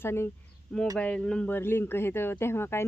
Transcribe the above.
आणि mobile number link हे तर तेव्हा काय.